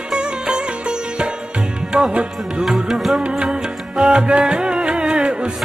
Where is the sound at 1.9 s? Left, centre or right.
Right.